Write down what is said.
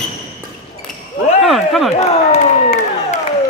Come on, come on.